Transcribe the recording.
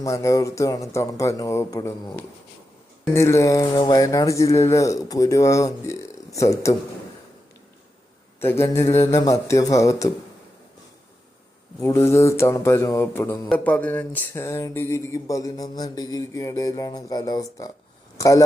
മലയോരത്തുമാണ് തണുപ്പ് അനുഭവപ്പെടുന്നത്. വയനാട് ജില്ലയിലെ ഭൂരിഭാഗം സ്ഥലത്തും തെക്കൻ ജില്ലയിലെ മധ്യഭാഗത്തും കൂടുതൽ തണുപ്പ് അനുഭവപ്പെടുന്നു. 15 ഡിഗ്രിക്കും 11 ഡിഗ്രിക്കും ഇടയിലാണ് കാലാവസ്ഥ.